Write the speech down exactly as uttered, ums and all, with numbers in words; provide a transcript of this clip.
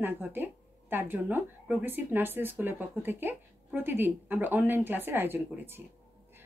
না ঘটে তার জন্য প্রোগ্রেসিভ নার্সারি স্কুলের পক্ষ থেকে প্রতিদিন আমরা অনলাইন ক্লাসের আয়োজন করেছি।